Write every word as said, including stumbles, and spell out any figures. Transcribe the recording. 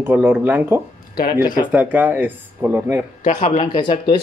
Color blanco. Y el que Cara- caja, está acá es color negro. Caja blanca, exacto.